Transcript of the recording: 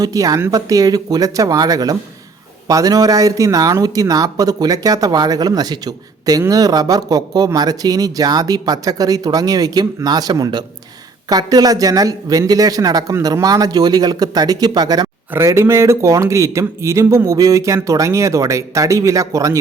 257 കുലച്ച വാഴകളും 11,440 കുലയ്ക്കാത്ത വാഴകളും നശിച്ചു. തെങ്ങ്, rubber, cocoa, മരച്ചീനി, ജാതി, പച്ചക്കറി തുടങ്ങിയവയ്ക്കും നാശമുണ്ട്. കട്ടിള, ജനൽ, വെന്റിലേഷൻ അടക്കം നിർമ്മാണ ജോലികൾക്ക് തടിക്ക് പകരം റെഡിമെയ്ഡ് കോൺക്രീറ്റും ഇരുമ്പും ഉപയോഗിക്കാൻ തുടങ്ങിയതോടെ തടി വില കുറഞ്ഞു.